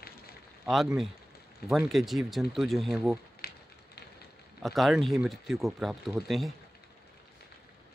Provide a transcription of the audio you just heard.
आग में वन के जीव जंतु जो हैं वो अकारण ही मृत्यु को प्राप्त होते हैं।